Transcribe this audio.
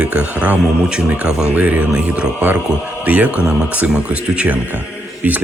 Храму мученика Валерія на Гідропарку диякона Максима Костюченка. Після